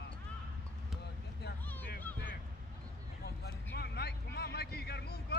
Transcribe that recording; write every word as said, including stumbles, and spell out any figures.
Good, get there. There, there. Come on, buddy. Come on, Mike. Come on, Mikey. You gotta move, bud.